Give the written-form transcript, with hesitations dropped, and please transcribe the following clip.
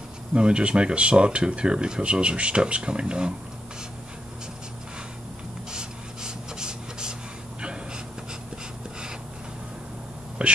Let me just make a sawtooth here because those are steps coming down. I